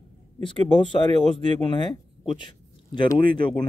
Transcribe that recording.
इसके बहुत सारे औषधीय गुण हैं, कुछ ज़रूरी जो गुण।